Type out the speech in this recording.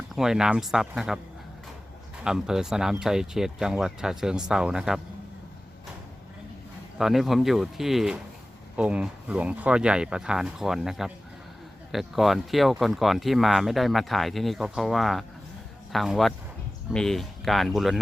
ห้วยน้ำซับนะครับ อำเภอสนามชัยเขตจังหวัดฉะเชิงเทรานะครับ ตอนนี้ผมอยู่ที่ องค์หลวงพ่อใหญ่ประธานพรนะครับ แต่ก่อนเที่ยวก่อนๆที่มาไม่ได้มาถ่ายที่นี่ก็เพราะว่า ทางวัด มีการบูรณะ